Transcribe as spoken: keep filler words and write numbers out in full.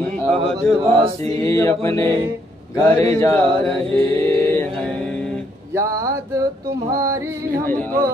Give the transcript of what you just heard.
अवधवासी अपने घर जा रहे हैं। याद तुम्हारी हमको।